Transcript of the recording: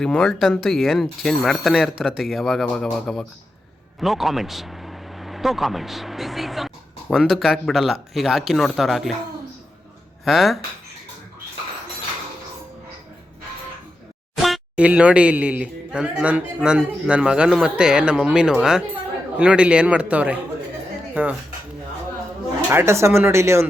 ರಿಮೋಲ್ಟ್ ಅಂತೂ ಏನು ಚೇಂಜ್ ಮಾಡ್ತಾನೆ ಇರ್ತಾರತ್ತಿಗೆ ಯಾವಾಗ ಅವಾಗ ಅವಾಗ ಅವಾಗ. No comments, no comments. ಒಂದಕ್ಕೆ ಹಾಕಿ ಬಿಡಲ್ಲ, ಈಗ ಹಾಕಿ ನೋಡ್ತಾವ್ರ ಆಗಲೇ. ಹಾಂ, ಇಲ್ಲಿ ನೋಡಿ, ಇಲ್ಲಿ ಇಲ್ಲಿ ನನ್ನ ನನ್ನ ನನ್ನ ನನ್ನ ಮಗನು ಮತ್ತು ನಮ್ಮ ಮಮ್ಮಿನೂ. ಇಲ್ಲಿ ನೋಡಿ, ಇಲ್ಲಿ ಏನು ಮಾಡ್ತಾವ್ರೆ. ಹಾಂ, ಆಟ ಸಾಮಾನು ನೋಡಿ ಇಲ್ಲಿ ಒಂದು.